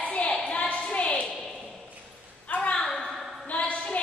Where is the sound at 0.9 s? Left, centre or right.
Left.